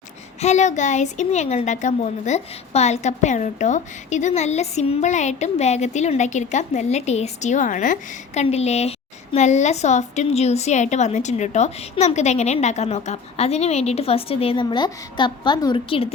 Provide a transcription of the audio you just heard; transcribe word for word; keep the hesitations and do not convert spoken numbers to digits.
Hello guys, ഇന്ന് ഞങ്ങൾ ഉണ്ടാക്കാൻ പോകുന്നത് പാൽക്കപ്പയാണ് കേട്ടോ. ഇത് നല്ല സിമ്പിളായിട്ടും വേഗത്തിൽ ഉണ്ടാക്കിയെടുക്കാം, നല്ല ടേസ്റ്റിയും ആണ്. കണ്ടില്ലേ, നല്ല സോഫ്റ്റും ജ്യൂസിയും ആയിട്ട് വന്നിട്ടുണ്ട് കേട്ടോ. നമുക്കിതെങ്ങനെ ഉണ്ടാക്കാൻ നോക്കാം. അതിന് വേണ്ടിയിട്ട് ഫസ്റ്റ് ഇതേ നമ്മൾ കപ്പ നുറുക്കിയെടുത്ത്.